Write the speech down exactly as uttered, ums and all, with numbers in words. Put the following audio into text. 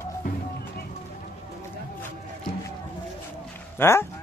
Hah?